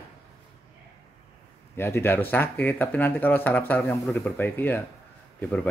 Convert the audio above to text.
Ya tidak harus sakit, tapi nanti kalau saraf-saraf yang perlu diperbaiki ya diperbaiki.